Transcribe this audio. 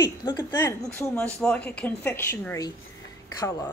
Look at that, it looks almost like a confectionery colour.